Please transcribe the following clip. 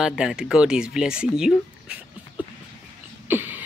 That God is blessing you.